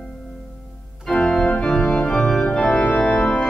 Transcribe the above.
(no speech)